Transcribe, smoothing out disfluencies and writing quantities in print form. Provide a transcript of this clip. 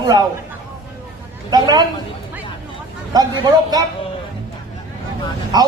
เรา ดังนั้น ท่านที่เคารพครับ เอา